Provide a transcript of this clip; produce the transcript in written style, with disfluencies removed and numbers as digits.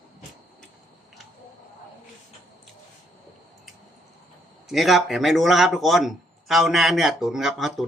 นี่ครับ แถมเมนูแล้วครับทุกคน ข้าวหน้าเนื้อตุ๋นครับ เฮาตุ๋น